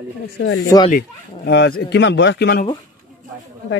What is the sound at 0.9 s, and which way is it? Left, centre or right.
Speech, left.